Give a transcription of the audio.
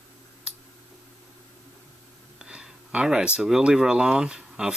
Alright, so we'll leave her alone.